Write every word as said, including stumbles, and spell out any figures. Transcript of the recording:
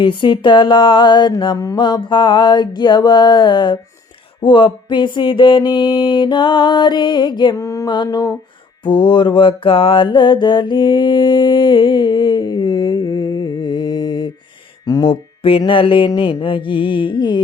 ಒಪ್ಪಿಸಿತಲ ನಮ್ಮ ಭಾಗ್ಯವ ಒಪ್ಪಿಸಿದೆ ನೀನಾರಿಗೆಮ್ಮನು ಪೂರ್ವಕಾಲದಲ್ಲಿ. ಮುಪ್ಪಿನಲ್ಲಿ ನಿನಗೀ.